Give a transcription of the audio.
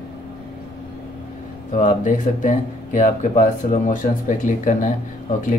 तो आप देख सकते हैं कि आपके पास स्लो मोशंस पे क्लिक करना है और क्लिक।